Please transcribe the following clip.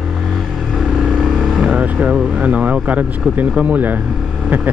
Eu acho que não, é o cara discutindo com a mulher.